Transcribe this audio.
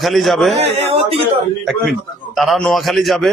নোয়াখালী যাবে, এক মিনিট, তারা নোয়াখালী যাবে।